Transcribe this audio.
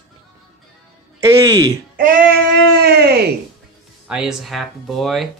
A. A! I is a happy boy.